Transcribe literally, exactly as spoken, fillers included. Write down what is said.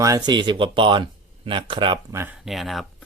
มาณ สี่สิบ กว่าปอนด์นะครับมาเนี่ยนะครับ